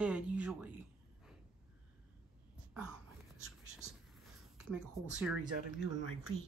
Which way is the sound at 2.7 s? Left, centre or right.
Centre.